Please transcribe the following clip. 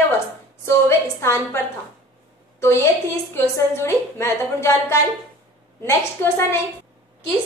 वर्ष 100वें स्थान पर था। तो ये थी इस क्वेश्चन जुड़ी महत्वपूर्ण जानकारी। नेक्स्ट क्वेश्चन है, किस